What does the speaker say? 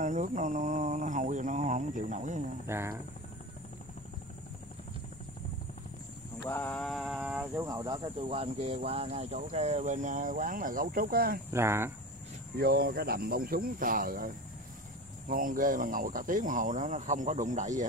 Nước nó hôi, nó không chịu nổi. Dạ. Hôm qua chú ngồi đó cái tôi qua anh kia qua ngay chỗ cái bên quán mà gấu trúc á. Dạ. Vô cái đầm bông súng trời ơi. Ngon ghê mà ngồi cả tiếng đồng hồ đó nó không có đụng đậy gì.